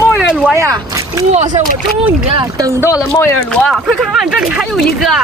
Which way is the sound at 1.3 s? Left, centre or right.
Right.